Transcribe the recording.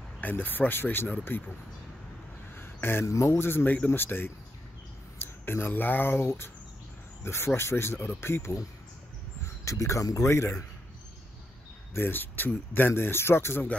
And the frustration of the people. And Moses made the mistake and allowed the frustration of the people to become greater than the instructions of God.